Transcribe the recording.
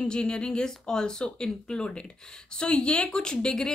Engineering is also included. So ये कुछ degree.